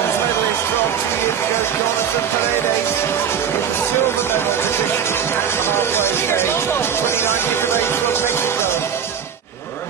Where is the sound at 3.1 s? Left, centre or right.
Left.